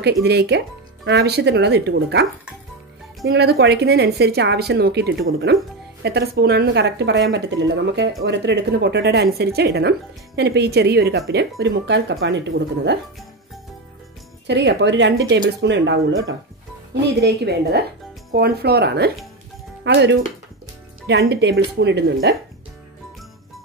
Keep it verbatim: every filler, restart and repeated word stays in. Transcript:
ഇതിലേക്ക് ആവശ്യത്തിനുള്ളത് ഇട്ട് കൊടുക്കാം. നിങ്ങളത് കുഴയ്ക്കുന്നതിനനുസരിച്ച് ആവശ്യം നോക്കിയിട്ട് ഇട്ട് കൊടുക്കണം. എത്ര സ്പൂണാണെന്ന് കറക്റ്റ് പറയാൻ പറ്റത്തില്ലല്ലോ, നമുക്ക് ഓരോരുത്തർ എടുക്കുന്ന പൊട്ടറ്റോയുടെ അനുസരിച്ച് ഇടണം. ഞാനിപ്പോൾ ഈ ചെറിയൊരു കപ്പിന് ഒരു മുക്കാൽ കപ്പാണ് ഇട്ട് കൊടുക്കുന്നത്. ചെറിയ കപ്പ്, ഒരു രണ്ട് ടേബിൾ സ്പൂണേ ഉണ്ടാവുള്ളൂ കേട്ടോ. ഇനി ഇതിലേക്ക് വേണ്ടത് കോൺഫ്ലോർ ആണ്. അതൊരു രണ്ട് ടേബിൾ സ്പൂൺ ഇടുന്നുണ്ട്.